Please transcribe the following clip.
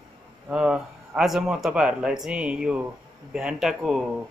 आज म तपाईहरुलाई चाहिँ यो भ्यान्टाको।